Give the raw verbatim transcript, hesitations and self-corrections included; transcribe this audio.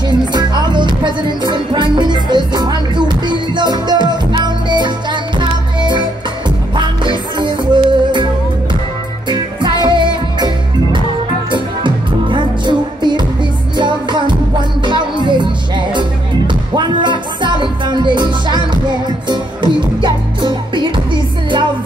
All those presidents and prime ministers who want to build up the foundation of it upon this here world. Say, got to build this love on one foundation, one rock solid foundation, yes. We got to build this love.